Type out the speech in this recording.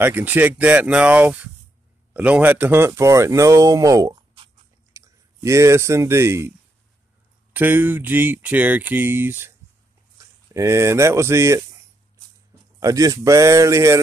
I can check that off. I don't have to hunt for it no more. Yes, indeed. Two Jeep Cherokees. And that was it. I just barely had